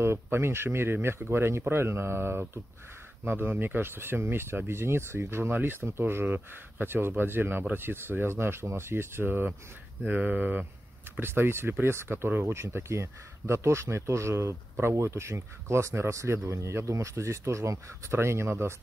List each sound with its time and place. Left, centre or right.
0.0 s speech: right